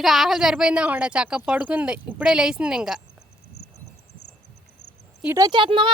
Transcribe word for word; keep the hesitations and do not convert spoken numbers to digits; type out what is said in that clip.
ఆకలి సరిపోయిందా హోండా, చక్క పడుకుంది, ఇప్పుడే లేచింది. ఇంకా ఇటు వచ్చేస్తున్నావా?